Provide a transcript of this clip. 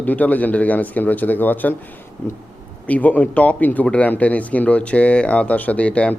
দুইটা লেজেন্ডারি গান স্কিন রয়েছে, দেখতে পাচ্ছেন। Evo top incubator M10 skin রয়েছে, তার সাথে এটা।